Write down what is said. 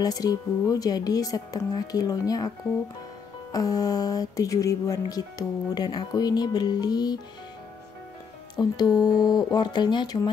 11.000, jadi setengah kilonya aku 7 ribuan gitu. Dan aku ini beli untuk wortelnya cuma